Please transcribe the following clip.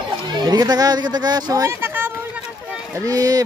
Di kita ka, di kita ka, subay. Jadi,